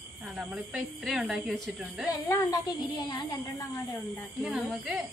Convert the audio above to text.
നമ്മളിപ്പോ ഇത്രയും ഉണ്ടാക്കി വെച്ചിട്ടുണ്ട്. എല്ലാം ഉണ്ടാക്കിയ ഗിരിയാ, ഞാൻ രണ്ടെണ്ണം അങ്ങോട്ടേ ഉണ്ടാക്കി. ഇനി നമുക്ക്